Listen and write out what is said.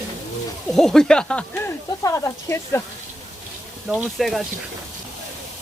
오야, 쫓아가다 피했어. 너무 세가지고.